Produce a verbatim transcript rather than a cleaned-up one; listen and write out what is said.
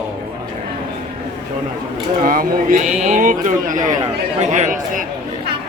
โชว์หน่อยโชว์หน่อย อ่า move move to ไม่ใช่